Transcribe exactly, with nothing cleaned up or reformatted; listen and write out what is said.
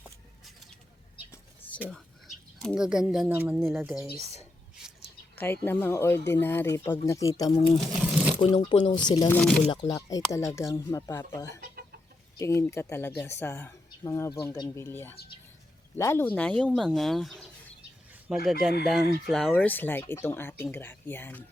So, ang gaganda naman nila, guys. Kahit na mga ordinary, pag nakita mong punong-puno sila ng bulaklak, ay talagang mapapatingin ka talaga sa mga bougainvillea. Lalo na yung mga magagandang flowers like itong ating Graphian.